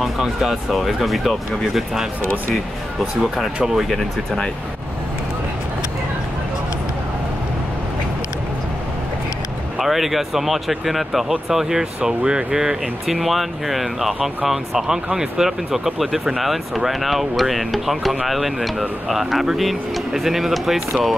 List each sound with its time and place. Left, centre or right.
0.0 s speech: centre
9.8 s speech: centre
13.0 s speech: centre